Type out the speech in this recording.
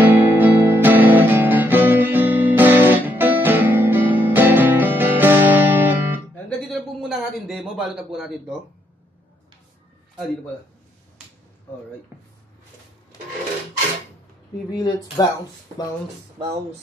Hanggang dito na po muna ang ating demo. Balot na po natin to. Ah, dito pala. Alright. Baby, let's bounce, bounce, bounce.